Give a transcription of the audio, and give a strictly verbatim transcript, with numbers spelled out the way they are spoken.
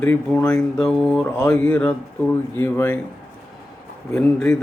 புனைந்த ஓர் ஆயிரத்துள் இவை. வென்றி.